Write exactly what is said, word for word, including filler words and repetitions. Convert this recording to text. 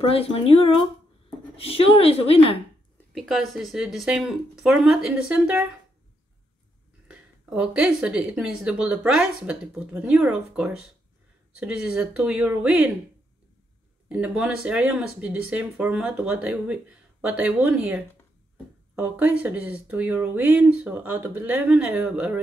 Price one euro. Sure is a winner because it's the same format in the center. Okay, so it means double the price, but they put one euro, of course. So this is a two euro win. And the bonus area must be the same format what I what I won here. Okay, so this is two euro win. So out of eleven, I have already.